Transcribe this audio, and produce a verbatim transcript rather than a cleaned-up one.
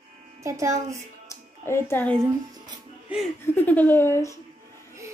quatorze. Ouais, t'as raison.